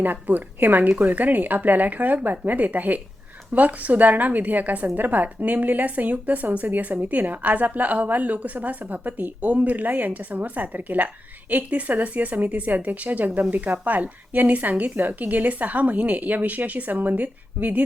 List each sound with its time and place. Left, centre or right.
0.0 s speech: right